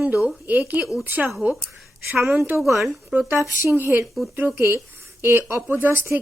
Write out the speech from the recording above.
এ কি উৎসাহ! সামন্তগণ প্রতাপ সিংহের পুত্রকে এ অপযশ থেকে।